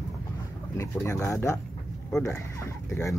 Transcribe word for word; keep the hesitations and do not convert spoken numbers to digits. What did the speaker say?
Ini purnya nggak ada, udah tiga in.